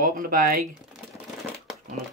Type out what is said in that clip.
Open the bag. I'm going to